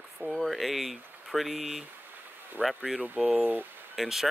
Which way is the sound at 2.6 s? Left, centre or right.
Right.